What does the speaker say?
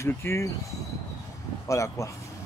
Le cul. Voilà quoi.